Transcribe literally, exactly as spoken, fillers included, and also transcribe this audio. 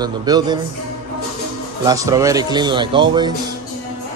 In the building. La Strawberry cleaning like always.